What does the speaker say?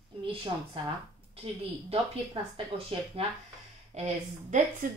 Miesiąca, czyli do 15 sierpnia, zdecydowanie.